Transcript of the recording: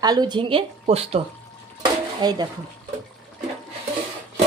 আলু ঝিঙে পোস্ত। এই দেখো।